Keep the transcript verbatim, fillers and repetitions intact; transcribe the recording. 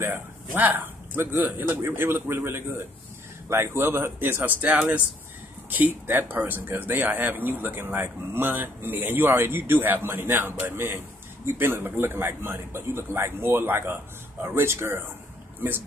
There. Wow, look good. It look it, it look really, really good. Like whoever is her stylist, keep that person, because they are having you looking like money. And you already, you do have money now, but man, you've been look, looking like money, but you look like more like a, a rich girl. Miss.